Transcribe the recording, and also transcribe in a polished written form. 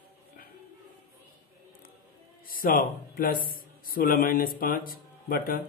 100 plus 16 minus 5 बटा।